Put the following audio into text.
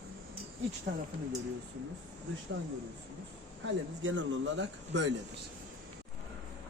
İç tarafını görüyorsunuz, dıştan görüyorsunuz. Kalemiz genel olarak böyledir.